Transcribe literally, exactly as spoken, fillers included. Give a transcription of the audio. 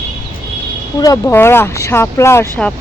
পুরো ভরা শাপলা আর শাপলা।